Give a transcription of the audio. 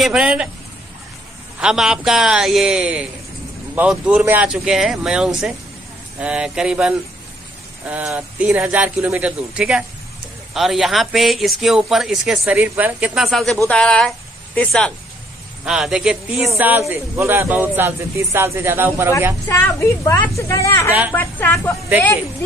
Friend, हम आपका ये बहुत दूर में आ चुके हैं मयोंग से, करीबन 3000 किलोमीटर दूर, ठीक है। और यहाँ पे इसके ऊपर, इसके शरीर पर कितना साल से भूत आ रहा है? 30 साल। हाँ देखिए 30 साल से बोल रहा है, बहुत साल से, 30 साल से ज्यादा ऊपर हो गया। बच्चा भी बच गया है, बच्चा को देखिए।